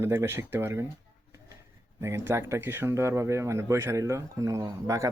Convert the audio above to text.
দেখলে শিখতে পারবেন। দেখেন চাকটা কি সুন্দরভাবে মানে বৈশা রইল, কোনো বাঁকা।